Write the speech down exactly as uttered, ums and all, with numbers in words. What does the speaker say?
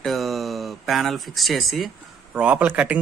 Panel fix చేసి లోపల cutting.